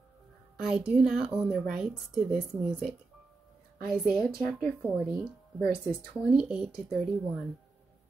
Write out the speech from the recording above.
I do not own the rights to this music. Isaiah chapter 40, verses 28 to 31.